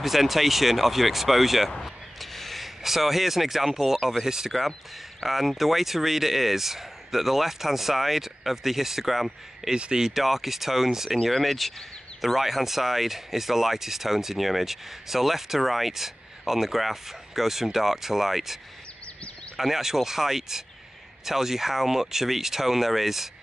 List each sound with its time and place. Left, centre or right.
0.0 s speech: centre
5.2 s speech: centre
9.8 s speech: right
10.0 s speech: centre
11.2 s speech: centre